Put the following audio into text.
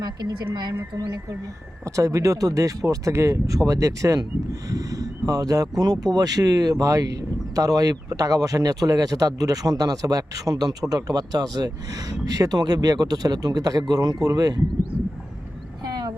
মাকে নিজের মায়ের মতো মনে করবে। আচ্ছা, এই ভিডিও তো দেশ প্রবাস থেকে সবাই দেখছেন। যা কোনো প্রবাসী ভাই তার ওয়াইফ টাকা পয়সা নিয়ে চলে গেছে, তার দুটো সন্তান আছে বা একটা সন্তান, ছোট একটা বাচ্চা আছে, সে তোমাকে বিয়ে করতে চাইলে তুমি কি তাকে গ্রহণ করবে? হ্যাঁ।